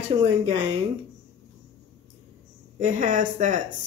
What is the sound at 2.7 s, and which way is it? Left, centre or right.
Speech, right.